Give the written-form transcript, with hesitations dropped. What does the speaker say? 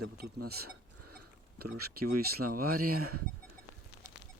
Бо тут у нас трошки вийшла аварія.